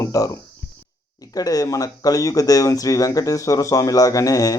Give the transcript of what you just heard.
ఉంటారు. ఇక్కడే మన కలియుగ దైవం శ్రీ వెంకటేశ్వర స్వామి లాగానే.